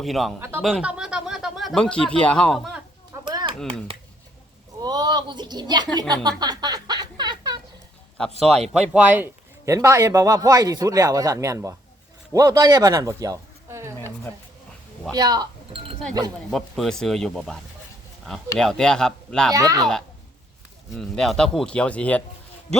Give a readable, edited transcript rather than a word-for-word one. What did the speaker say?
พี่น้อง เบิ่ง ตบมือตบมือตบมือ เบิ่งขี้เพียเฮา ตบมือ โอ้ กูสิกินอย่างเดียว ครับ ซอยพลอยๆ เห็นบ่าวเอ็ดบอกว่าพลอยที่สุดแล้วว่าซั่นแม่นบ่ ว้าว ตอนนี้ปานนั้นบ่เกี่ยว แม่นครับ ว้า เดี๋ยว มันบ่เปื้อเสืออยู่บ่บาด เอาแล้วแต่ครับ ลาบเบิดนี่ล่ะ แล้วแต่คู่เขียวสิเฮ็ด